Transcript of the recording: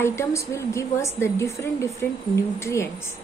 Items will give us the different, different nutrients.